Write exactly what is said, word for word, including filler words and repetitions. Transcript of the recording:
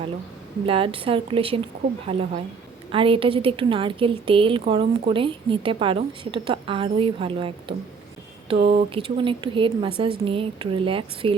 ভালো, blood circulation খুব ভালো হয়। আর এটা যদি একটু নারকেল তেল গরম করে নিতে পারো, সেটা তো আরোই ভালো একদম। তো কিছুক্ষণ একটু হেড ম্যাসাজ নিয়ে একটু রিল্যাক্স ফিল।